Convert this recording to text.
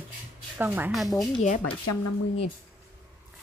Cần mã 24 giá 750.000.